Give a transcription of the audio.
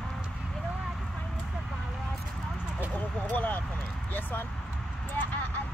You know where I can find Mr. Balraj's house? Oh, hold on for me. Yes, son? Yeah, I